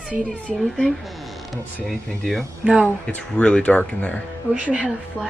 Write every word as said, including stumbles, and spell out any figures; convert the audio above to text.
See, do you see anything? I don't see anything, do you? No. It's really dark in there. I wish we had a flashlight.